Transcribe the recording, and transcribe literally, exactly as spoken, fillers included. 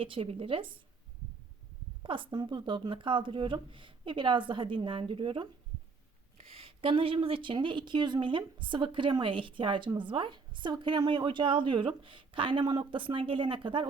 Geçebiliriz. Pastamı buzdolabına kaldırıyorum ve biraz daha dinlendiriyorum. Ganajımız için de iki yüz milim sıvı kremaya ihtiyacımız var. Sıvı kremayı ocağa alıyorum. Kaynama noktasına gelene kadar.